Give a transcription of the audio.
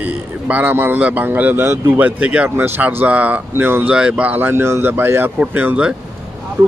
ভাড়া মারা যায় বাঙালি দুবাই থেকে আপনার শারজা নেওয়া যায় বা আলাইন নেওয়া যায় বা এয়ারপোর্ট নেওয়া যায়।